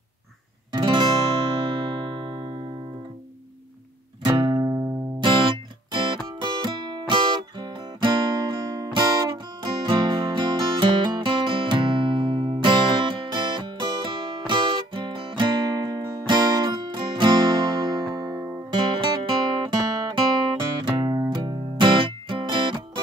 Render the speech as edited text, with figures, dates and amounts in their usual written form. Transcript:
(no speech)